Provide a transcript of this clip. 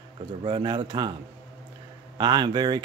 because they're running out of time. I am very